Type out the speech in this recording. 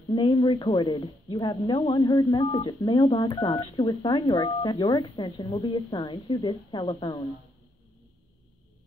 Name recorded. You have no unheard messages. Mailbox option to assign your extension will be assigned to this telephone.